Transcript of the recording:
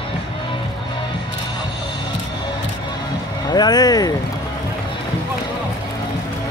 Allez, allez.